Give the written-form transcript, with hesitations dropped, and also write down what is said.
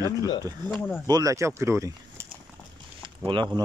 Turibdi. Bo'ldi aka, olib kiravering. Bola.